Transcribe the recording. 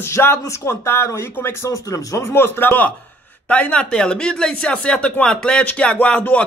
Já nos contaram aí como é que são os trâmites. Vamos mostrar, ó. Tá aí na tela. Midlej se acerta com o Atlético e aguarda o